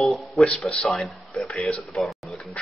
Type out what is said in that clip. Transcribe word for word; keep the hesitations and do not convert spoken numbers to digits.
whisper sign appears at the bottom of the control.